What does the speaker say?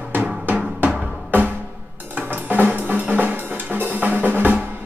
(no speech)